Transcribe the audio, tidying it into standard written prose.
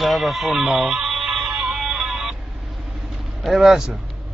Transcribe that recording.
I have a phone now. Hey, Basa.